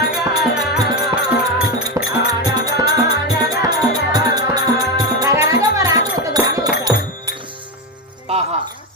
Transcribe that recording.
రాగా మా రాజు వద్దకు రాని వచ్చాడు. ఆహా.